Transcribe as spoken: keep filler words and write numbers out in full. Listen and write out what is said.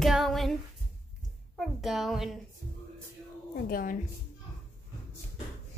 Going. We're going. We're going.